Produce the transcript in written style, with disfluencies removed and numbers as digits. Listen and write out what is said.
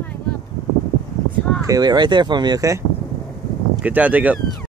Okay, wait right there for me, okay? Good job, Jacob.